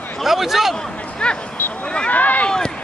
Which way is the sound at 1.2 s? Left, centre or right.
Left.